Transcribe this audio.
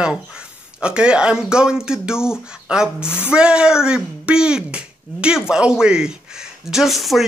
Okay, I'm going to do a very big giveaway just for